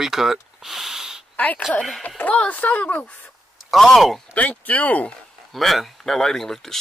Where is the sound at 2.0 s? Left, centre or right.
Left.